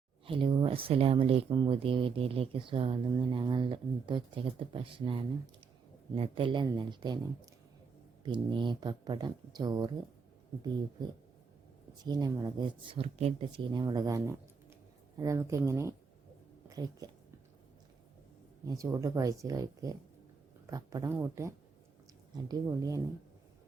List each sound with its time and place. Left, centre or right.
0.3 s speech: right
8.2 s speech: centre
12.0 s a woman's voice: centre
18.7 s speech: centre